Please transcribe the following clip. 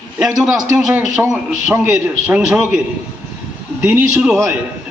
একজন রাষ্ট্রীয় সংঘের স্বয়ংসেবকের দিনই শুরু হয়।